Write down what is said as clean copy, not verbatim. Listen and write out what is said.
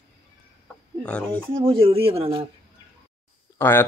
और इसमें बहुत जरूरी है बनाना। आया।